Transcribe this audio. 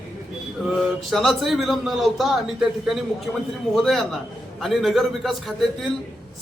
क्षणाचाही विलंब न लावता आम्ही त्या ठिकाणी मुख्यमंत्री महोदयांना आणि नगर विकास खात्यातील